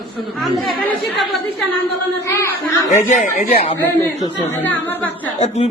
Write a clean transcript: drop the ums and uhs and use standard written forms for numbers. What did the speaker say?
আমরা এখানে শিক্ষা প্রতিষ্ঠান আন্দোলনের এই যে এটা আমার বাচ্চা। তুই।